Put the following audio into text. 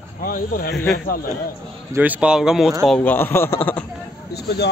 हाँ ये तो है भैया, साल है। जो इस पाओगा मौत पाओगा। इस पे।